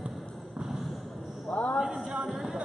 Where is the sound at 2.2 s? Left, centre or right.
Centre.